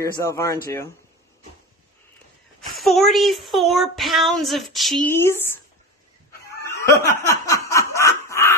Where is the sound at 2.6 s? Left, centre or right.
Centre.